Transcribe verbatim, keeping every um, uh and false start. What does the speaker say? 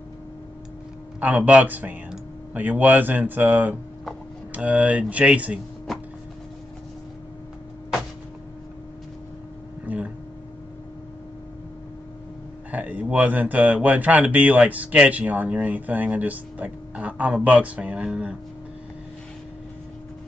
I'm a Bucks fan. Like, it wasn't uh, uh, J C. You know, it wasn't uh, wasn't trying to be like sketchy on you or anything. I just like I, I'm a Bucks fan. I don't know.